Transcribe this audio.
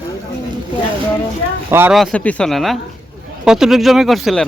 ও আরো আছে পিছনে না? কতটুকু জমি করছিলেন?